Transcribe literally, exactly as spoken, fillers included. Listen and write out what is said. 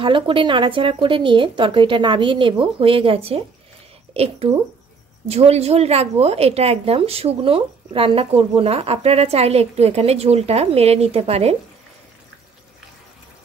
ভালো করে নাড়াচাড়া করে নিয়ে তরকারিটা নামিয়ে নেব। হয়ে গেছে। একটু ঝোল ঝোল রাখবো, এটা একদম শুকনো রান্না করব না। আপনারা চাইলে একটু এখানে ঝোলটা মেরে নিতে পারেন।